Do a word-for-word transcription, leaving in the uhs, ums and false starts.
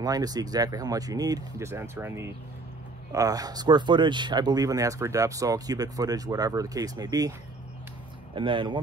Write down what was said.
Online to see exactly how much you need. You just enter in the uh, square footage, I believe, and they ask for depth, so cubic footage, whatever the case may be. And then one.